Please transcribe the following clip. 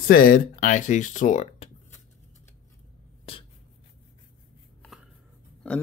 Said Ice Age sword.